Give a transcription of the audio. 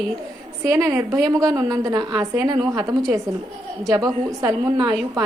సేన నిర్భయముగా నున్నందున ఆ సేనను హతము చేసెను. జబహు సల్మున్నాయు.